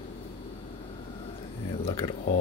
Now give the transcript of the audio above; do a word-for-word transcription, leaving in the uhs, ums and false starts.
You look at all.